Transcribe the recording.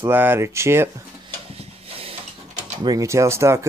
Slide or chip. Bring your tailstock